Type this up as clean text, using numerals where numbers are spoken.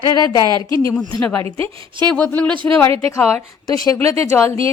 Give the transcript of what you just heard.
দেয় আর কি নিমন্ত্রণ বাড়িতে, সেই বোতলগুলো ছিল বাড়িতে খাওয়ার, তো সেগুলোতে জল দিয়ে।